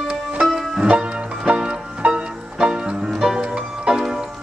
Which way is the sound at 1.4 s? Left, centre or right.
Right.